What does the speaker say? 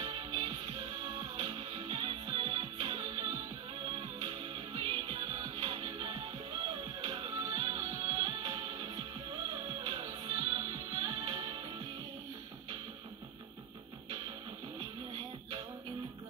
It's cool, that's what I tell 'em, no rules. Unbreakable heaven, but ooh, it's a cruel summer with you. Hang your head low in the glow.